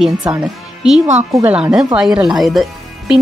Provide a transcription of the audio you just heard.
ആണ്. ഈ വാക്കുകളാണ് വൈറലായത്.